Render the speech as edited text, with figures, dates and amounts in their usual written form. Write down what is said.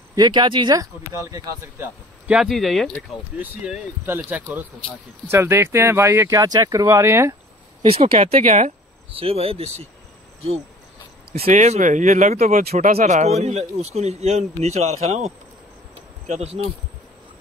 ये क्या चीज है? इसको निकाल के खा सकते हैं आप। क्या चीज है ये? ये खाओ, देसी है। पहले चेक करो इसको खा के। चल देखते हैं भाई ये क्या चेक करवा रहे हैं। इसको कहते क्या है? सेब है देसी। जो सेब है ये, लग तो बहुत छोटा सा रहा है। उसको नहीं, ये नहीं चढ़ा रखा ना वो, क्या था नाम?